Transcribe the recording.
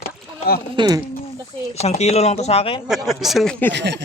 Isang kilo lang to sa akin. Isang kilo.